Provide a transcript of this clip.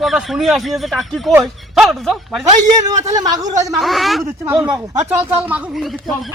কথা শুনি আসি যে কাকি কই, চল চল বাড়ি। এই ইয়ে নোয়া তাহলে মাগুর রয়েছে, মাগুর ফোন দিচ্ছে, মাগুর। মাগুর? আর চল চল, মাগুর ফোন দিচ্ছে।